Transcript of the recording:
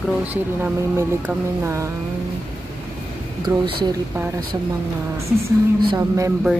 Grocery, namimili kami ng grocery para sa member.